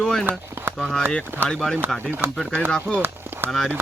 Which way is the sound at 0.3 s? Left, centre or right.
Right.